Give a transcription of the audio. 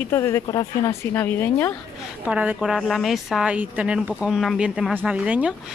De decoración así navideña para decorar la mesa y tener un poco un ambiente más navideño.